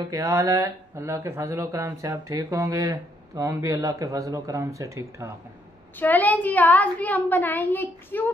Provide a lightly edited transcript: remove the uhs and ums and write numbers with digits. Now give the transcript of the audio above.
क्या हाल है? अल्लाह के फजल करम से आप ठीक होंगे, तो हम भी अल्लाह के फजल करम से ठीक ठाक हैं। चलें जी, आज भी हम बनाएंगे क्यूट।